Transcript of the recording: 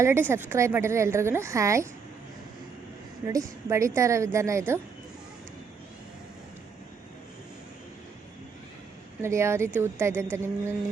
Already subscribe ಮಾಡಿರೋ ಎಲ್ರಿಗೂ hi. ನೋಡಿ, ಬಡಿತಾ ಇರೋ ವಿಧಾನ ಇದು. ನೋಡಿ ಯಾವ ರೀತಿ ಊದ್ತಾ ಇದೆ ಅಂತ. ನಿಮ್ಮ.